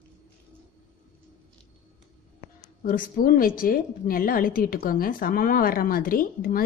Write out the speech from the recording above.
ஒரு ஸ்பூன் வச்சு இப்படி நல்லா அழுத்தி விட்டுக்கோங்க. சமமாக வர்ற மாதிரி இது மாதிரி.